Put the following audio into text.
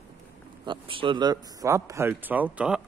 Absolute fab hotel, that.